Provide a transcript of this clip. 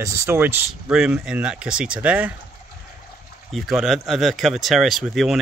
There's a storage room in that casita there. You've got another covered terrace with the awning.